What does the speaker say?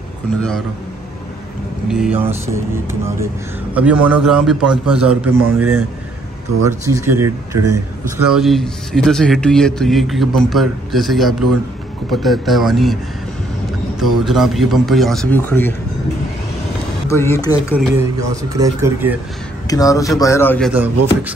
आपको नज़र आ रहा ये यहाँ से ये किनारे। अब ये मोनोग्राम भी 5-5 हज़ार रुपये मांग रहे हैं, तो हर चीज़ के रेट चढ़े हैं। उसके अलावा जी इधर से हिट हुई है, तो ये क्योंकि बम्पर जैसे कि आप लोगों को पता है ताइवानी है, तो जनाब ये बम्पर यहाँ से भी उखड़ गया, बम्पर ये क्रैक कर गया, यहाँ से क्रैक कर गया, किनारों से बाहर आ गया था, वो फिक्स।